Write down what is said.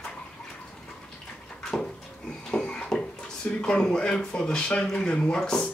Silicone will help for the shining and wax.